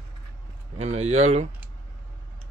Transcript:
And the yellow.